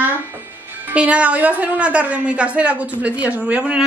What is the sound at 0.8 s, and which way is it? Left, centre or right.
A woman's voice, centre.